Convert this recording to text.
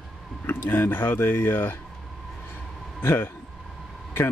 And how they kind